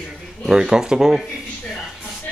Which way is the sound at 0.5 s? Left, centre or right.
Centre.